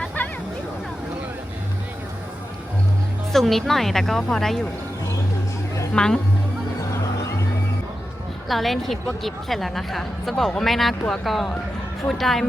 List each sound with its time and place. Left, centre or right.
3.3 s speech: centre
5.9 s speech: centre
8.4 s speech: centre